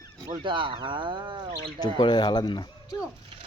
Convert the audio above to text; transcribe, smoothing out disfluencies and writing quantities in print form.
উল্টা, হ্যাঁ, উল্টা। চুপ করে হালা দিন না। চুপ।